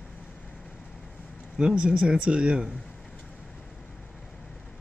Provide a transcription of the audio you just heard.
No, 想想吃这样。